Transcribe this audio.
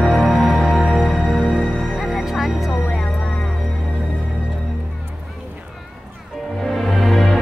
那个船走了啊。